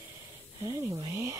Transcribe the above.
Anyway.